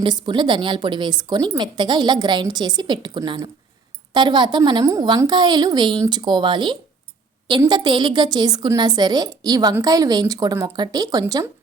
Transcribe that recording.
2 స్పూన్ల ధనియాల పొడి వేసుకొని మెత్తగా ఇలా గ్రైండ్ చేసి పెట్టుకున్నాను. తర్వాత మనము వంకాయలు వేయించుకోవాలి. ఎంత తేలిగ్గా చేసుకున్నా సరే ఈ వంకాయలు వేయించుకోవడం ఒక్కటి కొంచెం.